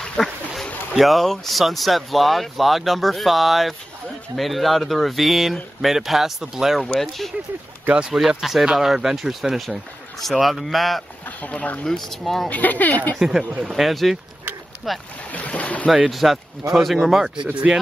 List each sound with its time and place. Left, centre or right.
0.2 s speech: centre
6.8 s speech: centre
7.9 s speech: centre
8.4 s speech: centre
11.5 s speech: left
11.8 s speech: centre
12.4 s speech: left
13.2 s speech: centre
15.3 s speech: left
16.1 s speech: centre